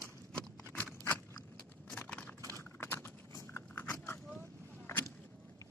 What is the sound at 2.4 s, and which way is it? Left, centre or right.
Clip-clop, right.